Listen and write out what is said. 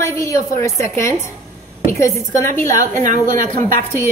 My video for a second because it's gonna be loud, and I'm gonna come back to you.